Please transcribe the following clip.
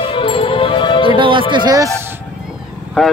এটাও আজকে শেষ। হ্যাঁ।